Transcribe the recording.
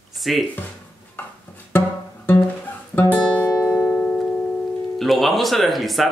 Sí. Lo vamos a deslizar.